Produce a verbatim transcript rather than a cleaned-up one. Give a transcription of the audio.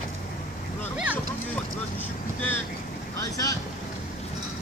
Run, come forward, run, you should be there. Isaac.